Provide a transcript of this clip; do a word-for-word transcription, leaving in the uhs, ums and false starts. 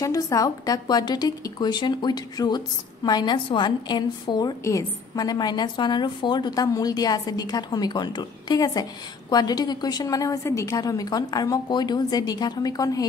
কুৱেশ্যনটো চাওক, the quadratic equation with roots minus one and four is, মানে minus one আৰু four দুটা মূল দিয়া আছে দ্বিঘাত সমীকৰণটোৰ, ঠিক আছে। কোৱাড্ৰেটিক ইকুৱেশ্যন মানে হৈছে দ্বিঘাত সমীকৰণ, আৰু মই কৈ দিওঁ যে দ্বিঘাত সমীকৰণ সেই।